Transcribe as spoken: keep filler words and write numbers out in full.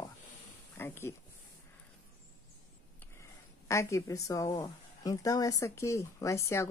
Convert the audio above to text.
Aqui. Aqui, pessoal, ó. Então, essa aqui vai ser agora.